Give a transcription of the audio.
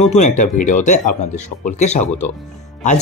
নতুন একটা ভিডিওতে আপনাদের সকলকে স্বাগত। আজ।